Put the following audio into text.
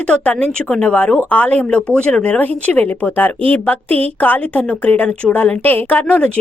తన్నించుకున్న వారు ఆలయంలో పూజలు నిర్వహించి వెళ్లిపోతారు. ఈ భక్తి కాలితన్ను క్రీడను చూడాలంటే కర్నూలు.